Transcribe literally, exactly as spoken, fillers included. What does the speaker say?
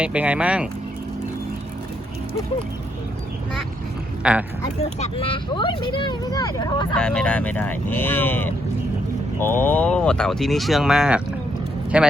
เป็นไงมั่ง มา อ่ะ เอาโทรศัพท์มา โอ้ยไม่ได้ไม่ได้เดี๋ยวโทรศัพท์ ได้ไม่ได้ไม่ได้ นี่ โอ้ เต่าที่นี่เชื่องมาก ใช่ไหม